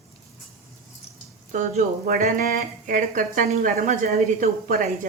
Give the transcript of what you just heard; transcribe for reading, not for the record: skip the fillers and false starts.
તો જો, વડાને એડ કરતાની વારમાં જ આવી રીતે ઉપર આવી જાય.